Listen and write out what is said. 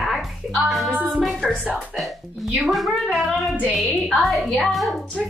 And this is my first outfit. You would wear that on a date? Yeah, check